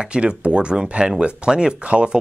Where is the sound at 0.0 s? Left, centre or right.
Right.